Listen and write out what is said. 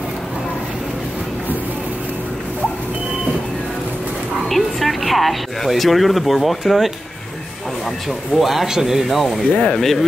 Insert cash. Do you want to go to the boardwalk tonight? I'm chill. Well, actually, maybe Mel want to go. Yeah, maybe.